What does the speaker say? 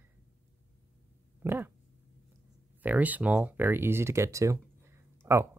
Yeah. Very small, very easy to get to. Oh,